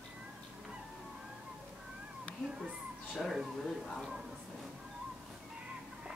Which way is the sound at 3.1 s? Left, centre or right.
Centre.